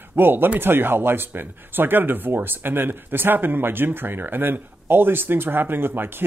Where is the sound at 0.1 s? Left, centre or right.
Right.